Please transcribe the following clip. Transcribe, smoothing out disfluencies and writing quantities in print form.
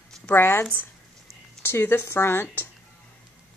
Brads to the front.